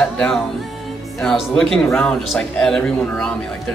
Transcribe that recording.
Sat down and I was looking around just like at everyone around me, like.